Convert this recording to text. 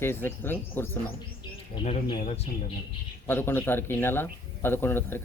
చేసే కోరుతున్నాం. ఎన్నడూ ఎలక్షన్లు? 11వ తారీఖు, ఈ నెల 11వ తారీఖు.